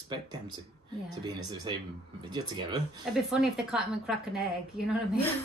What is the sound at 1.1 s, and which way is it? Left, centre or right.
Speech, centre.